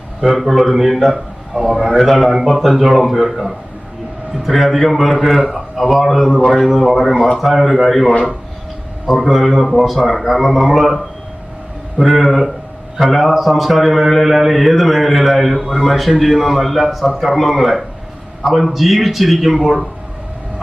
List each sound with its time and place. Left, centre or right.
0.2 s a man's voice: centre
1.1 s speech: centre
1.7 s a man's voice: centre